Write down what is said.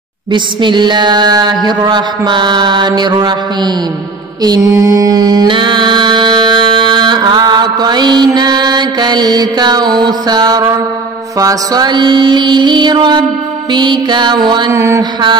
بسم الله الرحمن الرحيم. إنا أعطيناك الكوثر فصل لربك وانحر.